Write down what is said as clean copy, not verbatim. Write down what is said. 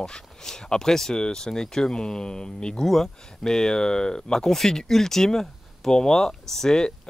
Après, ce n'est que mes goûts, hein, mais ma config ultime, pour moi, c'est